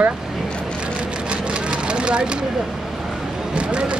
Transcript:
बघा.